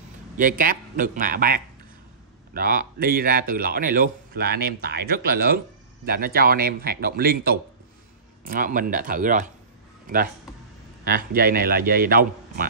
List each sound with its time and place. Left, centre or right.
0.4 s speech: right